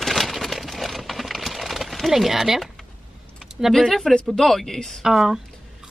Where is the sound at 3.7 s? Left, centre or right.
Centre.